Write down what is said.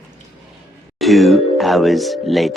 2 hours later.